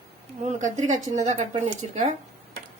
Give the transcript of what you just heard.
3 கத்திரிக்காய் சின்னதாக கட் பண்ணி வச்சுருக்கேன்.